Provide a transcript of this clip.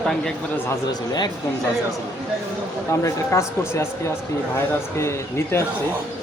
টাঙ্কি একবারে ঝাঁঝরা ছিল, একদম ঝাঁঝরা ছিল। তো আমরা একটা কাজ করছি আজকে ভাইয়ের আজকে নিতে আসছি।